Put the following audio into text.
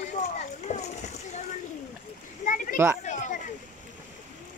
Wak.